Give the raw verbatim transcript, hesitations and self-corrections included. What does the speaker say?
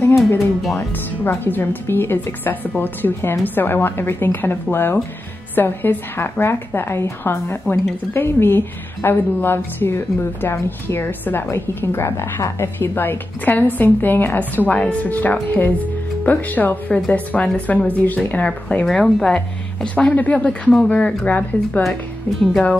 Thing I really want Rocky's room to be is accessible to him, so I want everything kind of low. So his hat rack that I hung when he was a baby, I would love to move down here so that way he can grab that hat if he'd like. It's kind of the same thing as to why I switched out his bookshelf for this one. This one was usually in our playroom, but I just want him to be able to come over, grab his book. We can go.